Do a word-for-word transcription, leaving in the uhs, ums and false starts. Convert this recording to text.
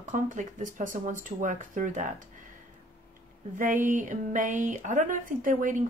Conflict, this person wants to work through that. They may, I don't know if they're waiting